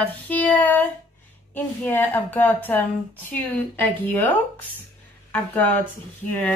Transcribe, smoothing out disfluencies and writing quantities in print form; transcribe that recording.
Here, in here, I've got 2 egg yolks. I've got here